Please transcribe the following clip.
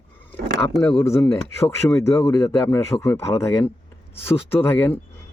আপনাদের জন্যে সবসময় দোয়া করি যাতে আপনারা সবসময় ভালো থাকেন, সুস্থ থাকেন।